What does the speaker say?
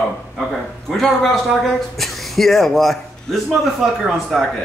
Oh, okay. Can we talk about StockX? Yeah, why? This motherfucker on StockX.